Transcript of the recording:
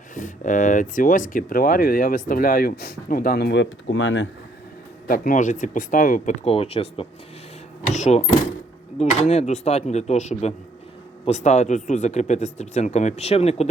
Ці оськи приварюю, я виставляю, ну, в даному випадку в мене так ножиці поставив випадково чисто, що довжини достатньо для того, щоб поставити ось тут, закріпити стрибцинками підшипник.